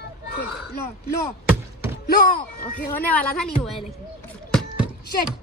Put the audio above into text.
No no no, okay होने वाला था, नहीं हुआ है लेकिन। शिट।